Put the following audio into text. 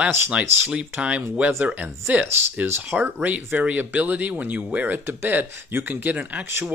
Last night's sleep time, weather, and this is heart rate variability. When you wear it to bed, you can get an actual